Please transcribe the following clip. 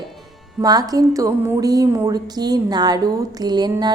মা কিন্তু মুড়ি, মুড়কি, নাড়ু, তিলের নাড়ু।